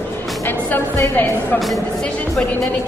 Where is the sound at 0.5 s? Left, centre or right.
Left.